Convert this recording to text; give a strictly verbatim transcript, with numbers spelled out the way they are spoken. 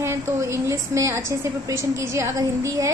हैं तो इंग्लिश में अच्छे से प्रिपरेशन कीजिए। अगर हिंदी है।